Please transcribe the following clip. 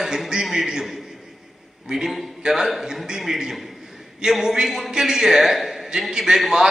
Hindi medium. Medium क्या नाम है? हिंदी मीडियम। ये मूवी उनके लिए है जिनकी बेगमात।